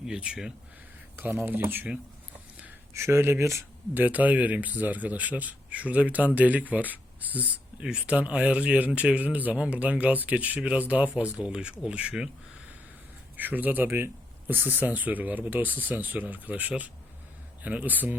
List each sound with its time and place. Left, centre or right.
0.0 s speech: centre
1.5 s speech: right
2.9 s speech: right
3.9 s speech: right
7.8 s speech: centre
13.3 s speech: right